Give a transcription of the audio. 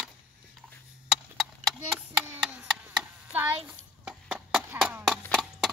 This is 5 pounds.